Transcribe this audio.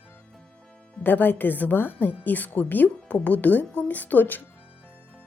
Давайте з вами із кубів побудуємо місточок.